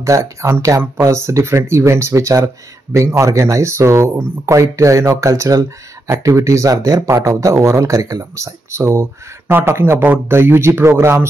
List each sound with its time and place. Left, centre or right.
0.0 s speech: right
6.7 s speech: right
7.2 s speech: right